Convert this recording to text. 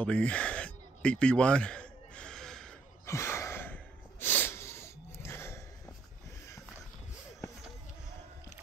Probably 8 feet wide.